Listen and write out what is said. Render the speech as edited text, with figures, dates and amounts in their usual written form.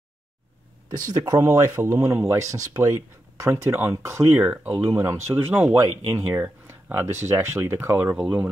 This is the Chromalife aluminum license plate printed on clear aluminum. So there's no white in here. This is actually the color of aluminum.